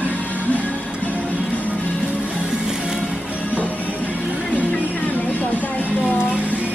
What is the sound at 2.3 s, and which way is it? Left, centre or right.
Music, centre.